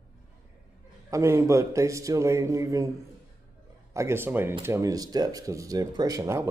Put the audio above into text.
I mean, but they still ain't even, I guess somebody didn't tell me the steps because the impression I